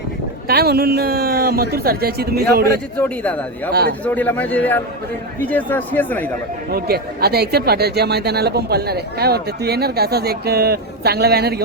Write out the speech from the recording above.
काय म्हणून मथुर सर्जाची तुम्ही जोडी? अपराजित जोडी दादा ती. अपराजित जोडीला म्हणजे विजयचा हेच नाही त्याला. ओके, आता एकसठ फाट्याच्या मैदानाला पण पळणार आहे. काय वाटतं, तू येणार का असाच एक चांगला बॅनर घेऊन?